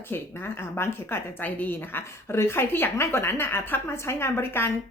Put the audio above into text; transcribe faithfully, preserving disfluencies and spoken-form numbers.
เขตนะบางเขตก็อาจจะใจดีนะคะ หรือใครที่อยากง่ายกว่านั้นนะทักมาใช้งานบริการ